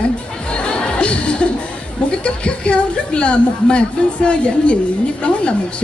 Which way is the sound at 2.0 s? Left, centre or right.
Left.